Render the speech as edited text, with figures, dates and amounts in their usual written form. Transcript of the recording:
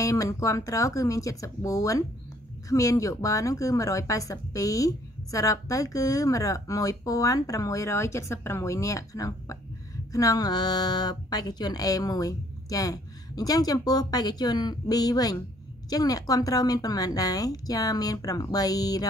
មិនគាំទ្រគឺមាន74 គ្មានយោបល់ហ្នឹងគឺ182 សរុបទៅគឺ1676នាក់ក្នុងបេក្ខជន A1 ចា។ អញ្ចឹងចំពោះបេក្ខជន B វិញ អញ្ចឹងអ្នកគាំទ្រមានប្រមាណដែរចា មាន800។